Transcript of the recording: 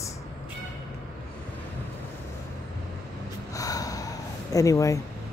Anyway.